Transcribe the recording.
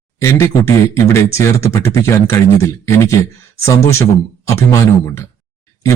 എന്റെ കുട്ടിയെ ഇവിടെ ചേർത്ത് പഠിപ്പിക്കാൻ കഴിഞ്ഞതിൽ എനിക്ക് സന്തോഷവും അഭിമാനവുമുണ്ട്.